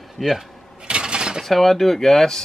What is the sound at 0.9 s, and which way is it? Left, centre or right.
Pulleys, right.